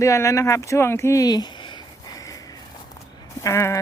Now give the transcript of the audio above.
ดือนแล้วนะครับ ช่วงที่